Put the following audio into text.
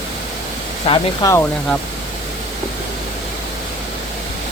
ชาร์จไม่เข้านะครับ